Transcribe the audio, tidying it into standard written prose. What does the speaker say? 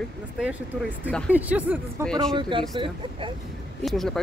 Настоящий турист. Да. Еще с паперовой картой. И нужно.